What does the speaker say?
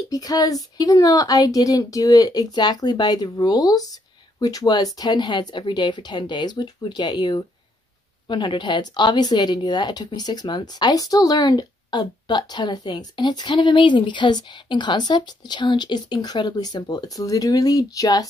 Because even though I didn't do it exactly by the rules, which was 10 heads every day for 10 days, which would get you 100 heads. Obviously I didn't do that. It took me 6 months. I still learned a buttton of things. And it's kind of amazing because in concept, the challenge is incredibly simple. It's literally just